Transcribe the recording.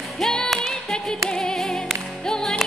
変えたくて。